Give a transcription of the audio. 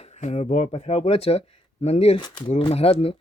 પથરા ઉપર જ છે મંદિર ગુરુ મહારાજનું.